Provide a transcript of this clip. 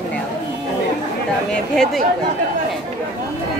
있네요. 그다음에 배도 있고요. 배.